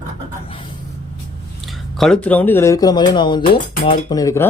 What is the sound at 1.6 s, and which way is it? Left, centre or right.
Speech, centre.